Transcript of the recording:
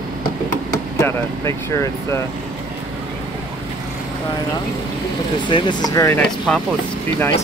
Gotta make sure it's right on. Put this in. This is a very nice pump. Let's be nice.